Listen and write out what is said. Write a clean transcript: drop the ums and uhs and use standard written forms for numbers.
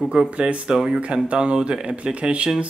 Google Play Store. You can download the applications.